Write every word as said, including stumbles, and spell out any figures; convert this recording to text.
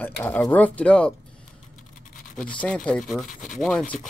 I, I roughed it up with the sandpaper, one, to